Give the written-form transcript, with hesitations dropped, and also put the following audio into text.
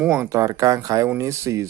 ม่วงตลาดกลางขายองค์นี้